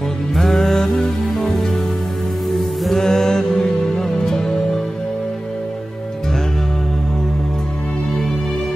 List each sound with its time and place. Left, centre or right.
0.4 s music: centre
2.8 s music: centre